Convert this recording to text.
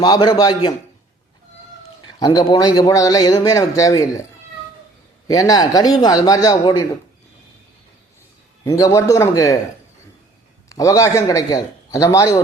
மாபெரும் பாக்கியம். அங்கே போனோம் இங்கே போனோம் அதெல்லாம் எதுவுமே நமக்கு தேவையில்லை. ஏன்னா கலியுகம் அது மாதிரி தான் ஓடிட்டு இருக்கும். இங்கே போகிறதுக்கு நமக்கு அவகாசம் கிடைக்காது. அந்த மாதிரி ஒரு